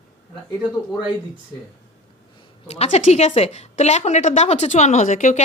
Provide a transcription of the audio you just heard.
না, এটা তো ওরাই দিচ্ছে। আচ্ছা ঠিক আছে, তাহলে এখন এটার দাম হচ্ছে 54,000। কেউ।